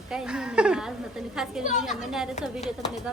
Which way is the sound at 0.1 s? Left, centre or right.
Centre.